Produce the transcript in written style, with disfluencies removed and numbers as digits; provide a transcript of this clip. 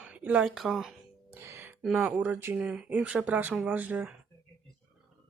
I lajka na urodziny. I przepraszam was, że